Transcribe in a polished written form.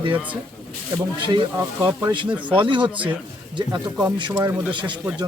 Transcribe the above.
দিয়েছে এবং সেই কোঅপারেশনের ফলই হচ্ছে যে এত কম সময়ের মধ্যে শেষ পর্যন্ত।